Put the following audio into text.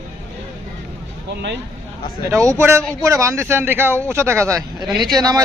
কম নাই। এটা উপরে উপরে বান্ধিছেন দেখা উঁচু দেখা যায়, এটা নিচে নামাই।